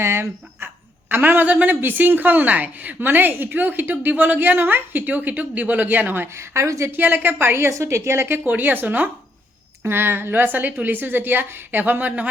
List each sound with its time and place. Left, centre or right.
0.0 s speech: right
1.0 s a woman's voice: right
6.3 s a woman's voice: right
6.9 s a woman's voice: right
7.7 s a woman's voice: right
8.3 s a woman's voice: right
9.8 s a woman's voice: right